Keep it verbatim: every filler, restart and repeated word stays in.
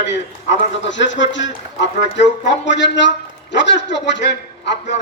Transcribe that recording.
নিয়ে আমার কথা শেষ করছি। আপনারা কেউ কম বোঝেন না, যথেষ্ট বোঝেন আপনারা।